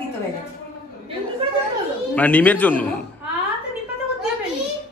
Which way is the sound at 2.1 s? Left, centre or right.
Centre.